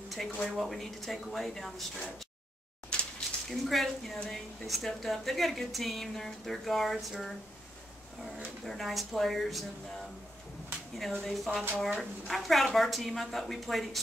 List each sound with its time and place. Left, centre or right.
0.1 s a woman's voice: centre
2.9 s a sound: centre
3.4 s a woman's voice: centre
8.6 s a woman's voice: centre
11.0 s a woman's voice: centre